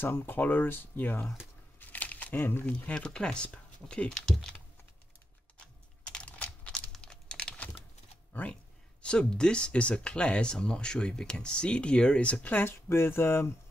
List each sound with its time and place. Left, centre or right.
0.0 s speech: left
1.8 s crumpling: left
2.6 s speech: left
6.0 s a sound: left
7.0 s crumpling: left
9.0 s speech: centre
12.4 s speech: left
12.9 s speech: left